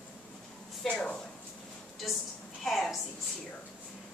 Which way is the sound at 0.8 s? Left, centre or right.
Centre.